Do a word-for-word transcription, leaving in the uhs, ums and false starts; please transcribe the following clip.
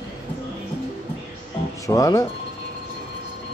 Suona.